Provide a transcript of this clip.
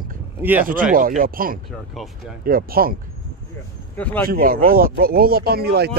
Yeah, that's what you are. Okay. You're a punk. Jerk off guy. You're a punk. Yeah. Just like you are. Roll up on me like